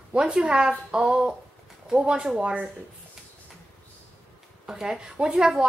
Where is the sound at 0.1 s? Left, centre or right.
Centre.